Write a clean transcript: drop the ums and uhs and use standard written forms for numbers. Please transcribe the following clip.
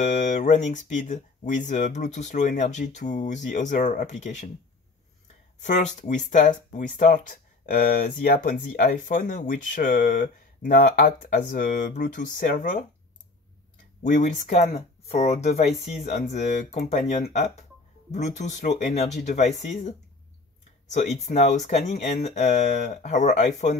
Running speed with Bluetooth Low Energy to the other application. First, we start the app on the iPhone, which now acts as a Bluetooth server. We will scan for devices on the companion app, Bluetooth Low Energy devices. So it's now scanning, and our iPhone